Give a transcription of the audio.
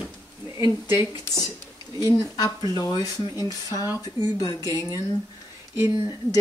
Entdeckt in Abläufen, in Farbübergängen, in